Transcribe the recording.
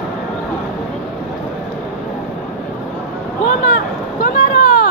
Komarov!